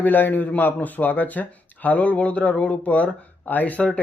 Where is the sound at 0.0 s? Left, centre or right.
Left.